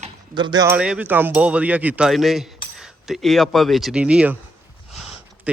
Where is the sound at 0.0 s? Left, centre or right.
Centre.